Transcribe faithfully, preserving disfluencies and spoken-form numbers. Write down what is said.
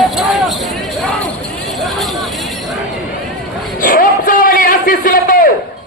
షోప్సావళి ఆశీస్సులతో.